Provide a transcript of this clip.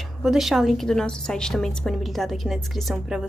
Vou deixar o link do nosso site também disponibilizado aqui na descrição para